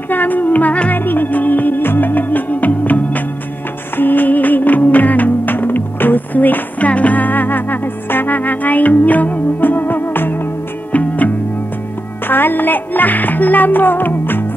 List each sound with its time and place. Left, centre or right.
0.1 s music: left
10.9 s music: left
12.3 s music: left